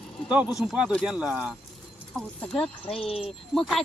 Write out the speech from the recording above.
मी तेव्हापासून पाहतोय त्यांना. अहो सगळं खरंय, मग काय?